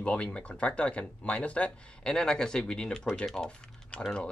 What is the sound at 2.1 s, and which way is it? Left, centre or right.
Speech, centre.